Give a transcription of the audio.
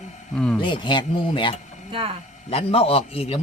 อืม เลขแหกหมูแหม จ้า ดันมาออกอีกแล้ว